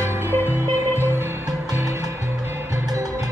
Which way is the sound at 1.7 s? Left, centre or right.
Right.